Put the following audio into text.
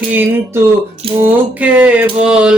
কিন্তু মুখে বলে।